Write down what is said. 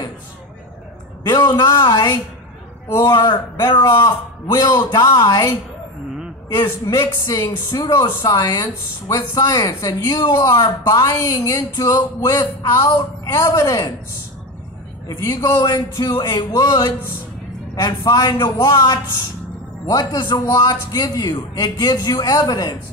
Bill Nye, or better off, Will Die, is mixing pseudoscience with science, and you are buying into it without evidence. If you go into a woods and find a watch, what does a watch give you? It gives you evidence.